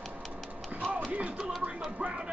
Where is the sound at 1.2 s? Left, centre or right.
Right.